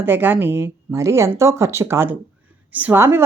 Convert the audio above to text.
గాని మరీ ఎంతో ఖర్చు కాదు. స్వామి.